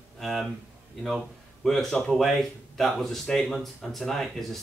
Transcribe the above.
You know, Worksop away, that was a statement, and tonight is a